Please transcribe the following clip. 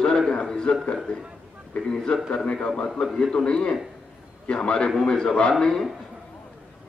बुजुर्ग है, हम इज्जत करते हैं, लेकिन इज्जत करने का मतलब ये तो नहीं है कि हमारे मुंह में जबान नहीं है।